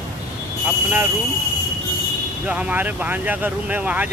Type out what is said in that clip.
अपना रूम, जो हमारे भांजा का रूम है, वहाँ।